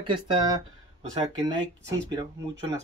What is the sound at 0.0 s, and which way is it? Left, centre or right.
Speech, centre.